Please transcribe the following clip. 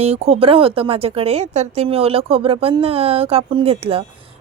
खोबरं होतं माझ्याकडे, तर ते मी ओलं खोबरं पण कापून घेतलं.